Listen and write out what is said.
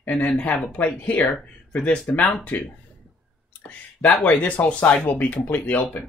and then have a plate here for this to mount to. That way this whole side will be completely open.